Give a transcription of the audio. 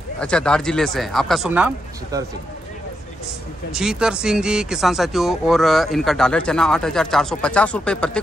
अच्छा, धार जिले से। आपका शुभ नाम? चीतर सिंह। चीतर सिंह जी किसान साथियों, और इनका डॉलर चना 8,450 रुपये प्रति।